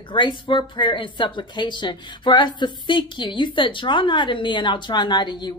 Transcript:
Grace for prayer and supplication, for us to seek you. You said, draw nigh to me and I'll draw nigh to you.